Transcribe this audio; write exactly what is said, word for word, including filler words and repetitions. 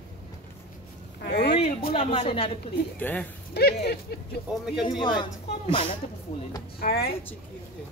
Alright. Real bulla man in the place. Yeah. Yeah. Oh, make it like. Come man, not the fool. Alright.